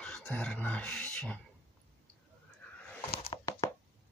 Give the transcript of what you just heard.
14.